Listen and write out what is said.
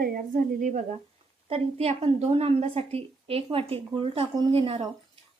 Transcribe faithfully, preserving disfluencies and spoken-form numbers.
तयार झालेली बघा. तर इथे आपण दोन आंब्यासाठी एक वाटी गूळ टाकून घेणार आहोत.